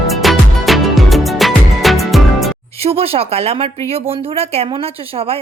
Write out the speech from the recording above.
শুভ সকাল আমার প্রিয় বন্ধুরা, কেমন আছো সবাই?